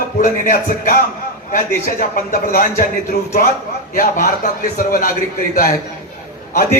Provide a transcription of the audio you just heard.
पुढे नेण्याचं काम या देशाच्या पंतप्रधानांच्या नेतृत्वात या भारतातले सर्व नागरिक करीत आहेत. अधिक.